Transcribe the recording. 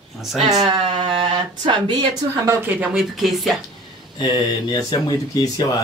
Asante. Twambĩĩe tu amba ũkethya mwĩthukĩĩsya. Nĩasya mwĩthukĩĩsya wa